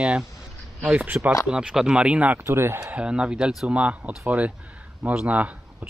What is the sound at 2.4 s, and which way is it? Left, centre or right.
Speech, right.